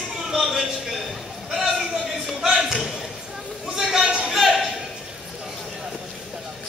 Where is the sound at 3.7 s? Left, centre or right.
Centre.